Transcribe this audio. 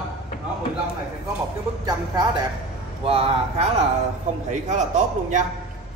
Nó 15 này sẽ có một cái bức tranh khá đẹp và khá là phong thủy khá là tốt luôn nha.